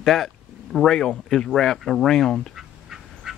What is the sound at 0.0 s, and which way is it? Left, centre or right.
Speech, centre.